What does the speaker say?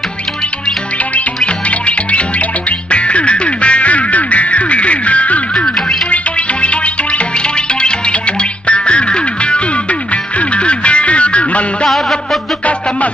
మందార పొద్దు కాస్త.